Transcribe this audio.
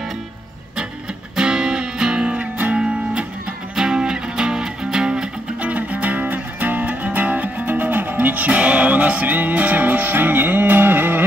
Ничего на свете лучше нет.